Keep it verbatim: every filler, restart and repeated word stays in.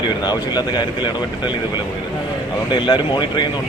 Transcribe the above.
വരുന്നത്. ആവശ്യമില്ലാത്ത കാര്യത്തിൽ ഇടപെട്ടിട്ടല്ലേ ഇതുപോലെ പോയത്. അതുകൊണ്ട് എല്ലാവരും മോണിറ്റർ ചെയ്യുന്നുണ്ട്.